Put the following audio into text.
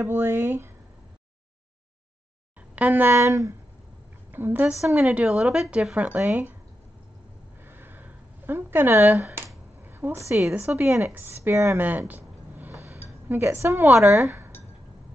And then this I'm going to do a little bit differently. We'll see, this will be an experiment. I'm going to get some water.